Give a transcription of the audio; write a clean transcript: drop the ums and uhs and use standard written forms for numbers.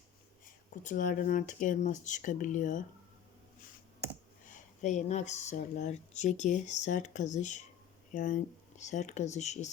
Kutulardan artık elmas çıkabiliyor. Ve yeni aksesuarlar. Jackie sert kazış, yani sert kazış.